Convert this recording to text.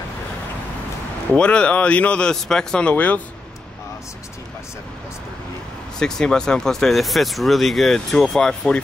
What are you know the specs on the wheels? 16 by 7 plus 38. 16 by 7 plus 30. It fits really good. 205, 40.